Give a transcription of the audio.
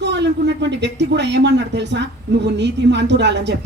చేసుకోవాలనుకున్నటువంటి వ్యక్తి కూడా ఏమన్నాడు తెలుసా? నువ్వు నీతిమంతురాలని చెప్పి.